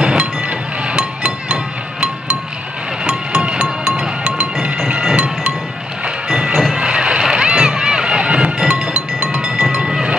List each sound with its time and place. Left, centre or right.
0.0 s clink: centre
3.0 s music: centre
4.8 s a sound: right
6.2 s music: centre
6.6 s a sound: centre
8.9 s music: centre